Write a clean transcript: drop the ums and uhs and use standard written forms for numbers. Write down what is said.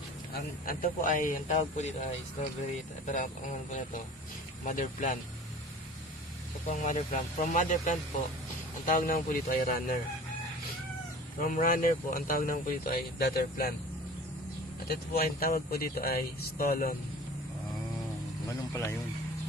Ito po ay, ang tawag po dito ay strawberry, pero ang ano po na to, mother plant. Ito po ang mother plant. From mother plant po, ang tawag naman po dito ay runner. From runner po, ang tawag naman po dito ay daughter plant. At ito po ay ang tawag po dito ay stolon. Ah, ganun pala yun.